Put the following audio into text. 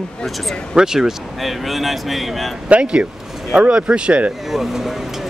Richardson. Richard. Hey, really nice meeting you, man. Thank you. Yeah. I really appreciate it. You're welcome.